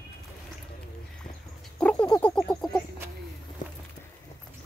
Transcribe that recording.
(no speech)